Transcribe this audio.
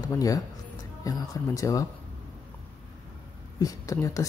Teman ya yang akan menjawab. Wih, ternyata.